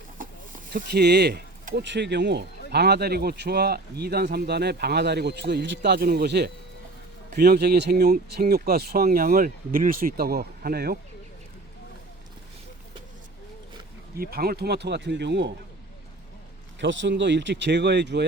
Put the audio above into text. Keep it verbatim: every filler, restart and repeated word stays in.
특히 고추의 경우 방아다리 고추와 이 단, 삼 단의 방아다리 고추도 일찍 따주는 것이 균형적인 생육, 생육과 수확량을 늘릴 수 있다고 하네요. 이 방울토마토 같은 경우 곁순도 일찍 제거해 주어야.